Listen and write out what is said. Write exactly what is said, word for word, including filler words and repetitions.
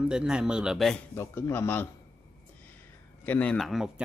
Đến hai mươi lờ bê, độ cứng là M. Cái này nặng một trăm.